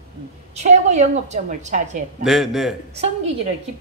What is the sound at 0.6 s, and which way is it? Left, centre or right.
A woman's voice, right.